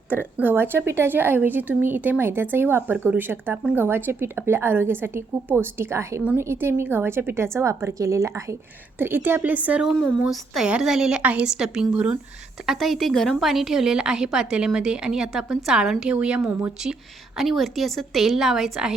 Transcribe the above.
तर गव्हाच्या पिठाच्या ऐवजी तुम्ही इथे मैद्याचाही वापर करू शकता, पण गव्हाचे पीठ आपल्या आरोग्यासाठी खूप पौष्टिक आहे, म्हणून इथे मी गव्हाच्या पिठाचा वापर केलेला आहे. तर इथे आपले सर्व मोमोज तयार झालेले आहे स्टफिंग भरून. तर आता इथे गरम पाणी ठेवलेलं आहे पातेल्यामध्ये आणि आता आपण चाळण ठेवूया मोमोजची आणि वरती असं तेल लावायचं आहे.